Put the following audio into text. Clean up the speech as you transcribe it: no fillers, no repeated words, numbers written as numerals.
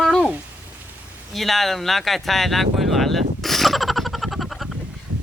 ઈ ના ના કાંઈ થાય, ના કોઈનું હાલે.